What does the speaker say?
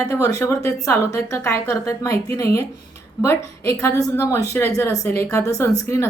ते वर्षभर तेच चालवत आहेत का काय करतायत माहिती नाही आहे. बट एखादं समजा मॉइश्चरायझर असेल, एखादं सनस्क्रीन.